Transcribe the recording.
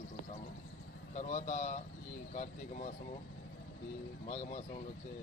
ఉంటాము. తర్వాత ఈ కార్తీక మాసము, ఈ మాఘమాసంలో వచ్చే.